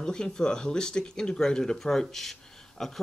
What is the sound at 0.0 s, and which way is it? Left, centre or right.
Speech, centre.